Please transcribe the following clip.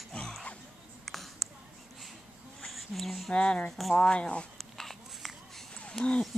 You better smile.